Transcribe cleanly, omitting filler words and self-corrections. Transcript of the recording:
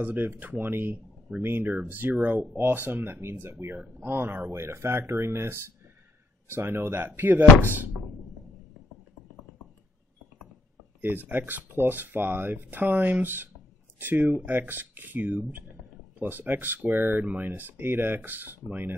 Positive 20, remainder of 0. Awesome. That means that we are on our way to factoring this. So I know that p of x is x plus 5 times 2x cubed plus x squared minus 8x minus